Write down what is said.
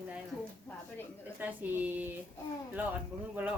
ได้ล่ะ ถูกฝาไปเด็ก เป็นตาสี รอดบ่คือบ่รอ